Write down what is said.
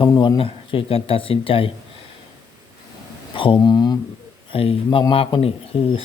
ำนวณนะช่วยกันตัดสินใจ ผม ไอ้มากๆกว่านี้คือ